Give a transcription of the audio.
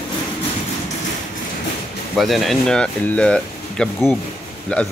وبعدين عندنا القبقوب.